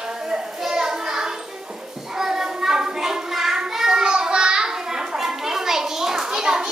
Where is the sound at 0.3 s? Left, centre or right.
Centre.